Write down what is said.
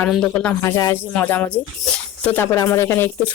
আনন্দ করলাম, হাসাহাসি মজামজি। তো তারপরে আমরা এখানে একটু।